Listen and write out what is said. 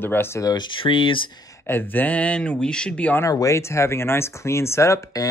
The rest of those trees, and then we should be on our way to having a nice clean setup.